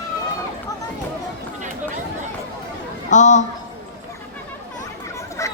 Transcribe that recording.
어.